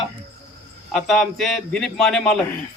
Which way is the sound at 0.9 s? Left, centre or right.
Centre.